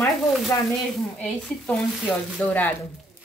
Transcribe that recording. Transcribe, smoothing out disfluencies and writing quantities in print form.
Mas vou usar mesmo é esse tom aqui, ó, de dourado.